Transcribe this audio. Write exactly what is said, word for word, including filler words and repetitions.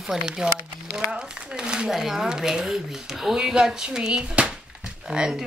For the doggy. What else? You got a new baby. Oh, you got tree. And